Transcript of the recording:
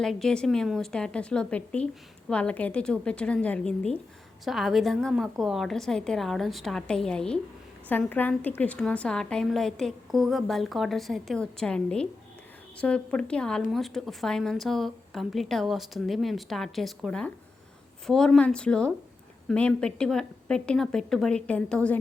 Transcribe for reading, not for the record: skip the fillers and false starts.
Select చేసి మేము స్టేటస్లో పెట్టి వాళ్ళకైతే చూపించడం జరిగింది. సో ఆ విధంగా మాకు ఆర్డర్స్ అయితే రావడం స్టార్ట్ అయ్యాయి. సంక్రాంతి, క్రిస్మస్ ఆ టైంలో అయితే ఎక్కువగా బల్క్ ఆర్డర్స్ అయితే వచ్చాయండి. సో ఇప్పటికి almost 5 months complete వస్తుంది మేము స్టార్ట్ చేసి కూడా. 4 మంత్స్లో మేము పెట్టిన పెట్టుబడి 10,000.